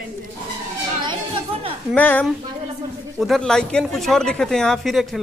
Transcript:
Ma'am उधर lichen कुछ और दिखे थे, यहाँ फिर एक।